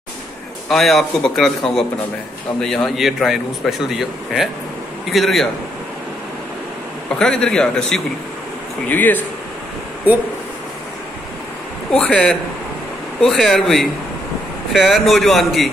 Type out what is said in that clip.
आए आपको बकरा दिखाऊंगा अपना मैं। हमने यहाँ ये drawing room special दिया है। ये किधर गया बकरा, किधर गया? रस्सी खुली हुई है इसकी। ओ खैर, ओ खैर भाई, खैर नौजवान की।